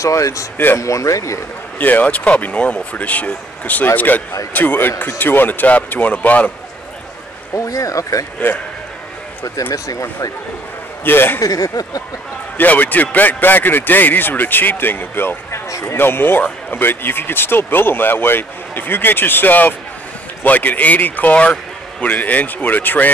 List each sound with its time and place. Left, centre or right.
0.0 s speech: left
1.8 s a man's voice: left
7.5 s speech: left
8.4 s a man's voice: left
11.1 s speech: left
12.5 s a man's voice: left
15.7 s speech: left
16.0 s a man's voice: left